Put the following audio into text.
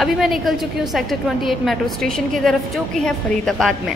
अभी मैं निकल चुकी हूँ sector 28 metro station की तरफ, जो कि है फरीदाबाद में।